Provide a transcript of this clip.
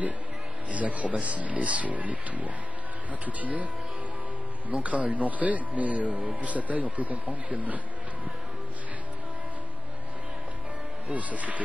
Les acrobaties, les sauts, les tours. Ah, tout y est. Il manquera une entrée, mais vu sa taille, on peut comprendre qu'elle... Oh, ça c'était...